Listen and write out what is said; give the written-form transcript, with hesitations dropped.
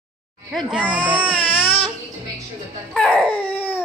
Turn it down a little bit. We need to make sure that.